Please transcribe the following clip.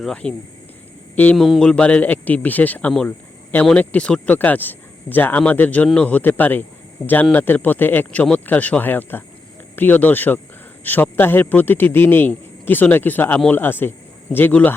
রহিম। এই মঙ্গলবারের একটি বিশেষ আমল, এমন একটি ছোট্ট কাজ যা আমাদের জন্য হতে পারে জান্নাতের পথে এক চমৎকার সহায়তা। প্রিয় দর্শক, সপ্তাহের প্রতিটি দিনেই কিছু না কিছু আমল আছে যেগুলো।